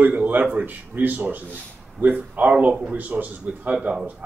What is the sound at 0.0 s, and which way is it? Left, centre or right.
A man's voice, right.